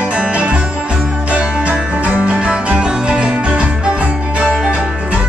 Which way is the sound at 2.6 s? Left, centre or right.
Centre.